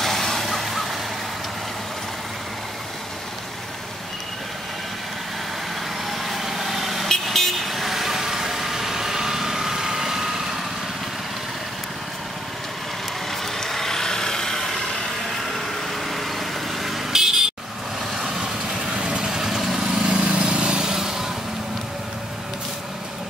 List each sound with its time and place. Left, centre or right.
0.0 s vehicle: centre
6.0 s vehicle: centre
13.3 s vehicle: centre
15.5 s vehicle: centre
17.1 s vehicle: centre
20.9 s vehicle: centre